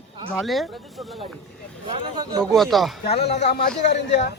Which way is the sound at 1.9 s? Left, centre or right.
Centre.